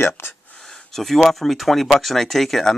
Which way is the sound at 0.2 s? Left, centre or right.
Left.